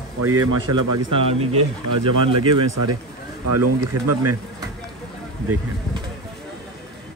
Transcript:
और ये माशाल्लाह पाकिस्तान आर्मी के जवान लगे हुए हैं सारे लोगों की खिदमत में। देखें।